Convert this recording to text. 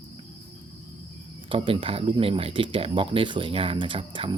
ก็เป็นพระรุ่นใหม่ๆที่แกะบล็อกได้สวยงามนะครับทำ